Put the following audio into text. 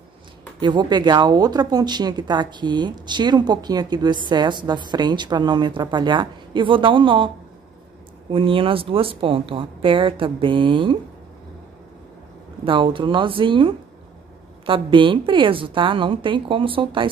Eu vou pegar a outra pontinha que tá aqui, tiro um pouquinho aqui do excesso da frente pra não me atrapalhar e vou dar um nó, unindo as duas pontas, ó. Aperta bem, dá outro nozinho, tá bem preso, tá? Não tem como soltar.